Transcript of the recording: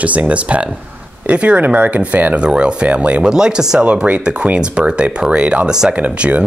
Purchasing this pen. If you're an American fan of the royal family and would like to celebrate the Queen's birthday parade on the 2nd of June,